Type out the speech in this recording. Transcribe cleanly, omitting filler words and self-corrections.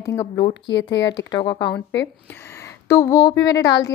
Think upload किए थे या टिकटॉक अकाउंट पे, तो वो भी मैंने डाल दिया।